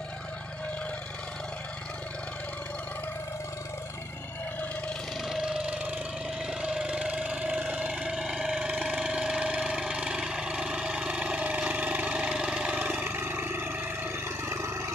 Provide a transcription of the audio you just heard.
(no speech)